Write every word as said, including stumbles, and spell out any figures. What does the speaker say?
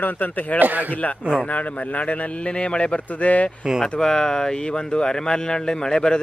ಅಂತಂತ ಹೇಳೋ ಹಾಗಿಲ್ಲ. ಮಲೆನಾಡು ಮಲೆನಾಡಿನಲ್ಲಿನೇ ಮಳೆ ಬರ್ತದೆ ಅಥವಾ ಈ ಒಂದು ಅರೆಮಲೆನಾಡಲ್ಲಿ ಮಳೆ ಬರೋದಿಲ್ಲ.